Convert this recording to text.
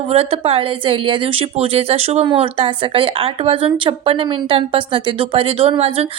व्रत पाळले जाईल. या दिवशी पूजेचा शुभ मुहूर्त हा सकाळी 8 वाजून 56 मिनिटांपासून ते दुपारी 2 वाजून.